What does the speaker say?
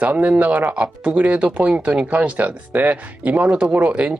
残念ながらアップグレードポイントに関してはですね、今のところ延